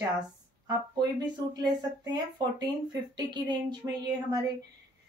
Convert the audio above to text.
आप कोई भी सूट ले सकते हैं। 1450 की रेंज में ये हमारे।